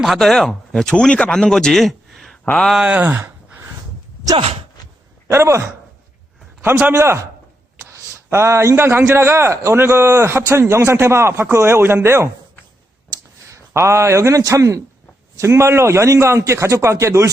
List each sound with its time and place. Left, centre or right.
0.0 s speech: centre
3.0 s a sound: right
5.3 s a man's voice: right
6.9 s a man's voice: right
8.3 s a man's voice: right
13.5 s a man's voice: right